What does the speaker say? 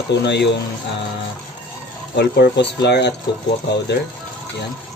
Matunaw yung all-purpose flour at cocoa powder. Yan.